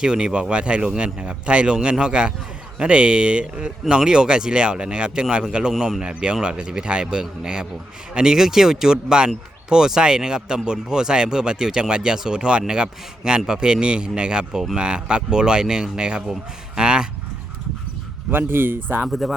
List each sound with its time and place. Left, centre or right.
0.0 s speech: centre
18.3 s a man's voice: right
19.0 s speech: centre